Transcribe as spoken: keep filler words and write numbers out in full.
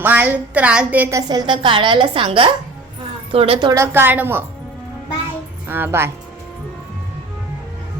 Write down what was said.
माल त्रास देत असेल तर काढायला सांगा. थोडं थोडं काढ मग. बाय. हा, बाय.